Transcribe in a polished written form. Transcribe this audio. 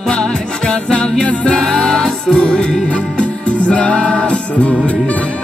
Сказал я: здравствуй, здравствуй.